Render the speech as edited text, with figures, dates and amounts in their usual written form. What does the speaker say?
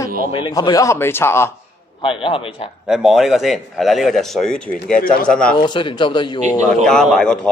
我未拎。係咪有一盒未拆啊？係有一盒未拆。你望下呢個先，係啦，呢個就係水豚嘅真身啦。哦，水豚真係好得意喎。加埋個台。